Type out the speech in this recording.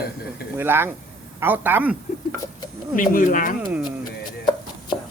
มือล้าง เอาตำ มีมือล้าง